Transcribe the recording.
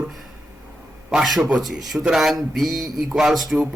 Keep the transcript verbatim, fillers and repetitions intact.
পাঁচশো পঁচিশ। সুতরাং B equals to.